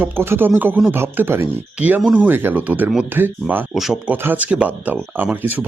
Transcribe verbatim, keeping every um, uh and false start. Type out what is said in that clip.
সব কথা তো আমি কখনো ভাবতে পারিনি। কি এমন হয়ে গেল তোদের মধ্যে? মা, ওসব কথা আজকে বাদ দাও, আমার কিছু।